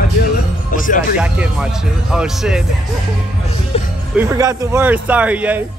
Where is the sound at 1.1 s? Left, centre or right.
Centre.